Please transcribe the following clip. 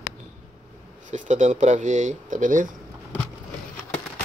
Não sei se tá dando pra ver aí, tá beleza?